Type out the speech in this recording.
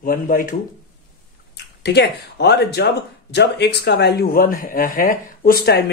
1/2, ठीक है। और जब x का वैल्यू 1 है उस टाइम।